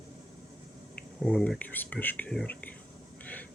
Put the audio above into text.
Вон які вспышки яркі.